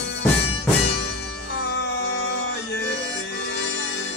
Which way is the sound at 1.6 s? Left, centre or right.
Left.